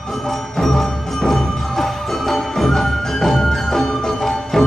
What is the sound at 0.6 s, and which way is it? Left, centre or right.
Music, centre.